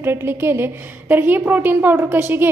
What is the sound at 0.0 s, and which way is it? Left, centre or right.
A woman's voice, right.